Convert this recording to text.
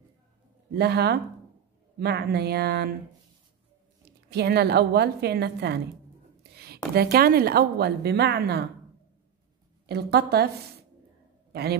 لها معنيان، في عنا الأول في عنا الثاني. إذا كان الأول بمعنى القطف، يعني.